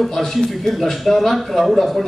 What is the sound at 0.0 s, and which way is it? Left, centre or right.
Speech, centre.